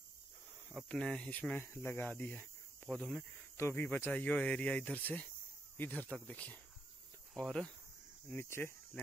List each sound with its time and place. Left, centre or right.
0.7 s speech: centre
1.7 s speech: left
2.0 s speech: centre
3.5 s speech: left
3.9 s speech: centre
8.4 s speech: left